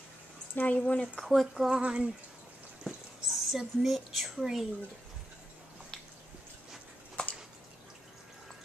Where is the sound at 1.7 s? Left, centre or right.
Centre.